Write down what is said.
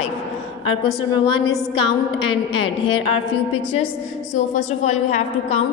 Our question number 1 is count and add. Here are few pictures. So first of all, we have to count.